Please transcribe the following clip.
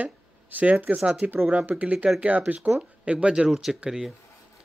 सेहत के साथी प्रोग्राम पर क्लिक करके आप इसको एक बार ज़रूर चेक करिए।